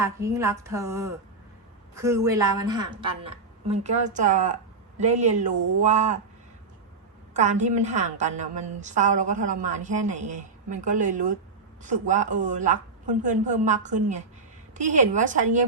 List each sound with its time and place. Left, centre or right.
0.0 s a woman's voice: centre
7.3 s a woman's voice: centre